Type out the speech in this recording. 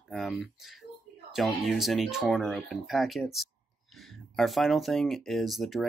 Don't use any torn or open packets. Our final thing is the direct.